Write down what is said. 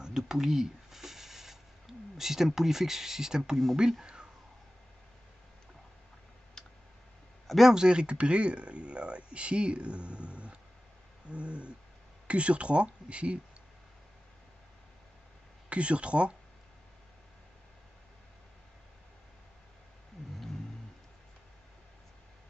De poulie, système poulie fixe, système poulie mobile, eh bien vous allez récupérer ici Q sur 3, ici Q sur 3.